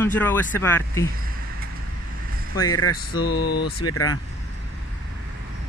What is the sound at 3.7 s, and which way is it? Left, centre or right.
Speech, left.